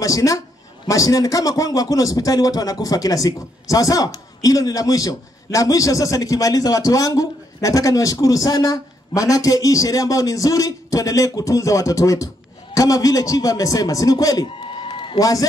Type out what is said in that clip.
Mashinani. Kama kwangu hakuna hospitali, watu wanakufa kila siku. Sawa sawa? Hilo ni la mwisho. La mwisho sasa nikimaliza, watu wangu, nataka niwashukuru sana, manake hii sherehe ambayo ni nzuri, tuendelee kutunza watoto wetu. Kama vile chief amesema, si ni kweli? Wazee.